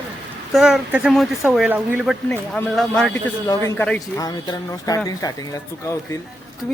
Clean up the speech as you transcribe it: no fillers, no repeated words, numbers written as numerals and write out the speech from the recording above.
तर त्याच्यामुळे ती सवय लागून गेली. बट नाही, आम्हाला मराठीतच ब्लॉगिंग करायची. हा मित्रांनो, स्टार्टिंगला चुका होतील. तुम्ही.